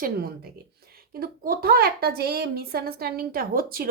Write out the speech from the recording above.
মন থেকে, কিন্তু কোথাও একটা যে মিসআন্ডারস্ট্যান্ডিংটা হচ্ছিল।